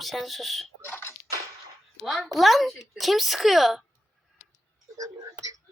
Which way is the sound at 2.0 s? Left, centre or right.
Centre.